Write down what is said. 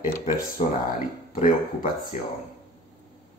e personali preoccupazioni.